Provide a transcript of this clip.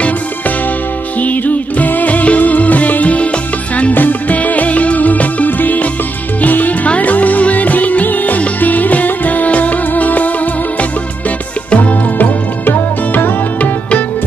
හිරු පෑයූ රැයේ සඳු පෑයූ උදේ ඒ අරුම දිනේ පෙරදා.